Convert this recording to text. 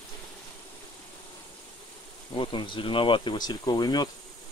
Вот он, зеленоватый васильковый мед.